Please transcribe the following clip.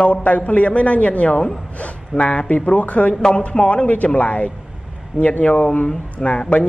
លោតទៅភ្លាមឯណាញាតិញោមណា ពីព្រោះឃើញដុំថ្មហ្នឹងវាចម្លែកញាតិញោមណា។ បើ